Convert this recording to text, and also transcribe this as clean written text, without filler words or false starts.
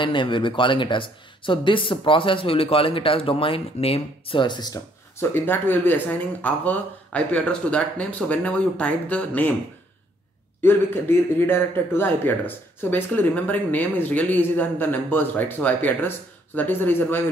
Name we will be calling it as. So this process we will be calling it as domain name system. So in that we will be assigning our IP address to that name. So whenever you type the name, you will be redirected to the IP address. So basically remembering name is really easy than the numbers, right? So IP address. So that is the reason why we